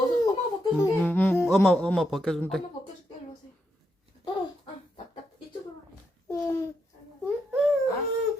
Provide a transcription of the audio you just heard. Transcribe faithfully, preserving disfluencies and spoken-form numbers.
엄마 벗겨줄게. 응, 응, 응. 엄마, 엄마 벗겨준대. 엄마 벗겨줄게. 일로 오세요. 어, 답답 이쪽으로. 와. 알았어.